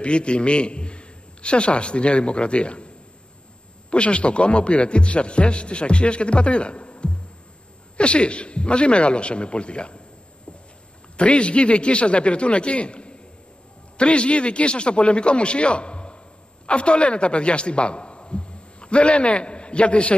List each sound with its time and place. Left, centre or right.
0.0 s a man's voice: left
3.9 s a man's voice: left
11.1 s a man's voice: left